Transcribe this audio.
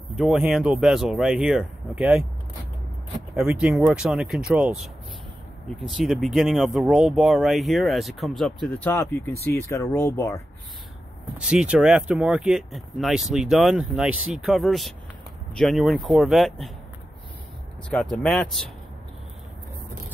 Door handle bezel right here, okay? Everything works on the controls. You can see the beginning of the roll bar right here. As it comes up to the top, you can see it's got a roll bar. Seats are aftermarket, nicely done, nice seat covers, genuine Corvette. It's got the mats.